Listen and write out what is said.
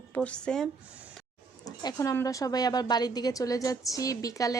পড়ছে। এখন আমরা সবাই আবার বাড়ির দিকে চলে যাচ্ছি। বিকালে।